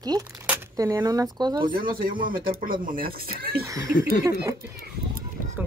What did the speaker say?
Aquí tenían unas cosas. Pues yo no sé, yo me voy a meter por las monedas que están ahí. Son